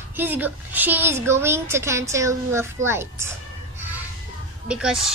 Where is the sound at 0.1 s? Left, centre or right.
Centre.